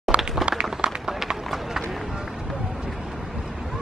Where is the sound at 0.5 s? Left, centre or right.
Right.